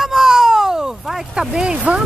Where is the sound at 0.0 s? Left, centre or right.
Centre.